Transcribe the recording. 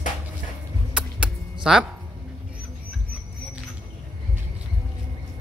Xám.